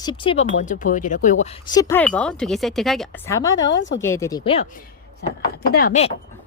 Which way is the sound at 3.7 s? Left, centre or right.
Left.